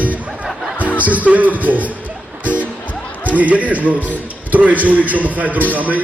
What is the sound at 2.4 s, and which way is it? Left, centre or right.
Music, right.